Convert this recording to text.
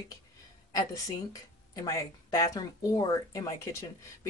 At the sink in my bathroom or in my kitchen.